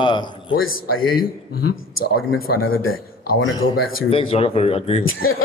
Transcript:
Boys, I hear you. It's an argument for another day. I want to go back to... Thanks, Jaga, for agreeing with me.